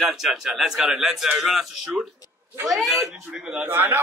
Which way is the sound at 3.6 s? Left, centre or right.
Right.